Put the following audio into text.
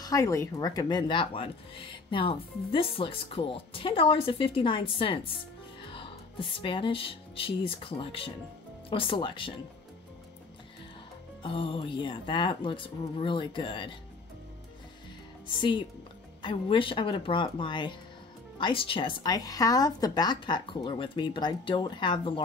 Highly recommend that one. Now, this looks cool. $10.59. The Spanish cheese collection or selection. Oh yeah, that looks really good. See, I wish I would have brought my ice chest. I have the backpack cooler with me, but I don't have the large.